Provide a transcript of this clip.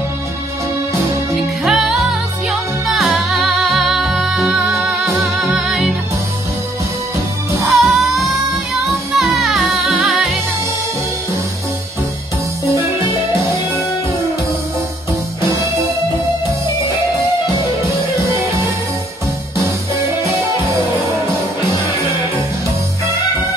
Because you're mine. Oh, you're mine.